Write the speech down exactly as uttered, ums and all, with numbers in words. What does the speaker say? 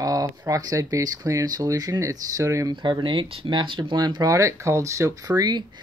Uh, peroxide-based cleaning solution. It's sodium carbonate master blend product called Soap Free.